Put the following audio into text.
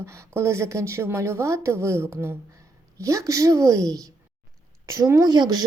Коли закінчив малювати, вигукнув: "Як живий!" Чому як живий?